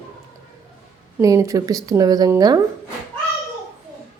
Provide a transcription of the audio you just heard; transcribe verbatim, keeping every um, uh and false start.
నేను చూపిస్తున్న విధంగా.